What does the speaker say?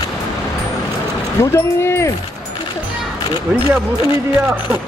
요정님! 은지야, 무슨 일이야?